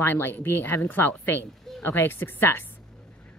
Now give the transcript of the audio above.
Limelight, having clout, fame, okay, success.